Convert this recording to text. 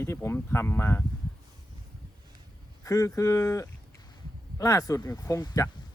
ที่ผมทำมา คือ ล่าสุดคงจะ